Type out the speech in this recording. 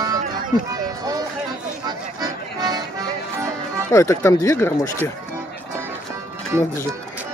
Ой, так там две гармошки. Надо же.